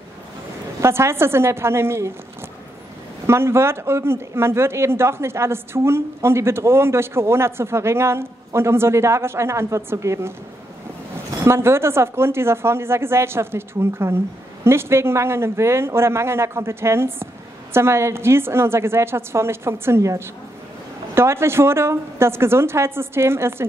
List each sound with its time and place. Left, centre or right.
0.7 s a man's voice: right
3.3 s a man's voice: right
11.4 s a man's voice: right